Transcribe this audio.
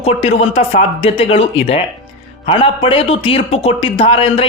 ಕೊಟ್ಟಿರುವಂತ ಸಾಧ್ಯತೆಗಳು ಇದೆ. ಹಣ ಪಡೆದು ತೀರ್ಪು ಕೊಟ್ಟಿದ್ದಾರೆ ಅಂದ್ರೆ.